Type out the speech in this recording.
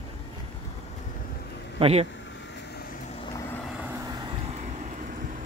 Right here.